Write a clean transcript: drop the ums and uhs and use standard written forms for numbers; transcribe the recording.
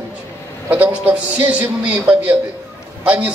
Потому что все земные победы, они